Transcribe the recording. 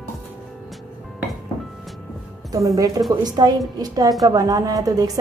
तो हमें बैटर को इस टाइप का बनाना है। तो देख